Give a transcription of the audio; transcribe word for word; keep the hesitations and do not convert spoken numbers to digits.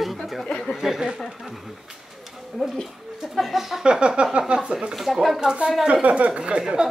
麦。若干抱えられる。